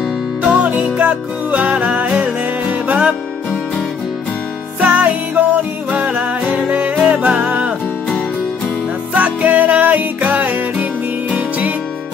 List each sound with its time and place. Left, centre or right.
0.4 s music: right
4.7 s music: right
9.1 s music: right